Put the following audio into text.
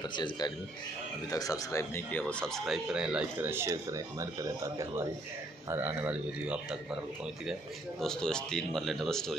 Purchase academy अभी तक subscribe नहीं किया वो सब्सक्राइब करें, लाइक करें, शेयर करें, कमेंट करें ताकि हमारी हर आने वाली वीडियो आप तक बराबर पहुँचती रहे। दोस्तों, इस 3 मरले डबल स्टोरी।